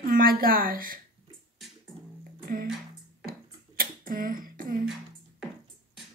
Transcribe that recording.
My gosh.